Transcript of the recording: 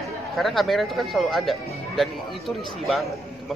Karena kamera itu kan selalu ada dan itu risih banget.